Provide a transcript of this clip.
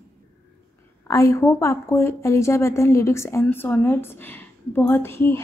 I hope आपको Elizabethan lyrics and sonnets बहुत ही।